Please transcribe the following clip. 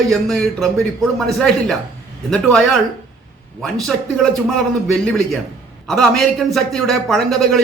എന്ന് ട്രംപിന് ഇപ്പോഴും മനസ്സിലായിട്ടില്ല. എന്നിട്ടും അയാൾ വൻ ശക്തികളെ ചുമ്മാ നടന്ന് വെല്ലുവിളിക്കുകയാണ്. അത് അമേരിക്കൻ ശക്തിയുടെ പഴങ്കഥകളിൽ.